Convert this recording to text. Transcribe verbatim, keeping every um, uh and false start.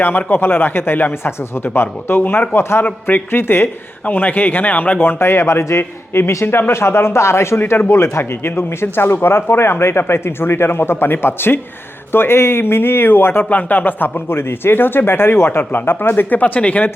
আমার কপালে রাখে তাইলে আমি সাকসেস হতে পারবো। তো ওনার কথার প্রেক্ষিতে ওনাকে এখানে আমরা ঘন্টায় এবারে যে এই মেশিনটা আমরা সাধারণত আড়াইশো লিটার বলে থাকি, কিন্তু মেশিন চালু করার পরে আমরা এটা প্রায় তিনশো লিটারের মতো পানি পাচ্ছি। তো এই মিনি ওয়াটার প্লান্টটা আমরা স্থাপন করে দিয়েছি। এটা হচ্ছে battery water plant. আপনারা দেখতে পাচ্ছেন এখানে।